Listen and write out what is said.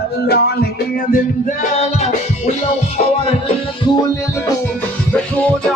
اللي علي دندانة، ولو حوالينا كل الكون بكون.